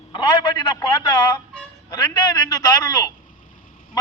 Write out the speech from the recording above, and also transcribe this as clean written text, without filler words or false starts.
రాయబడిన పాట రెండే రెండు దారులు.